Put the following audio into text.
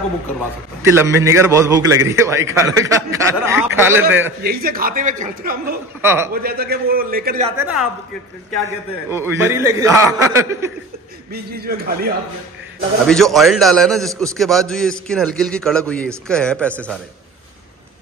को बुक करवा सकता हूँ। इतनी लंबी निगर, बहुत भूख लग रही है भाई, खाना खा लेते हैं। यहीं से खाते हुए चलते हैं हम लोग। वो जैसा कि वो लेकर जाते हैं ना आप, क्या कहते हैं, बरी लेके जाते हैं। बीच बीच में खा लिया आपने। अभी जो ऑयल डाला है ना, उसके बाद जो ये स्किन हल्की हल्की कड़क हुई है, इसका है पैसे सारे।